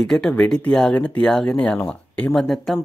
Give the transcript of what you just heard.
දිගට වෙඩි තියාගෙන තියාගෙන යනවා. එහෙමත් නැත්නම්.